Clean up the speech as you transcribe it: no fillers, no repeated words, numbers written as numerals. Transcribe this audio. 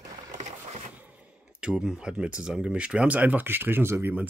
Tuben hatten wir zusammengemischt. Wir haben es einfach gestrichen, so wie man